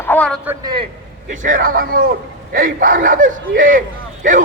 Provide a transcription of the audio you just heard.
হওয়ার জন্য কিসের আলামত? এই বাংলাদেশ নিয়ে কেউ।